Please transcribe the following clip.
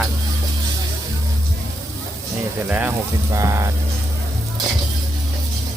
นี่เสร็จแล้ว60 บาท